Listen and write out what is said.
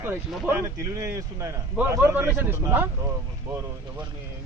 ఆయన తెలివినే చేస్తున్నా ఆయన. బోరు permission తీసుకున్నా? బోరు ఎవరిని.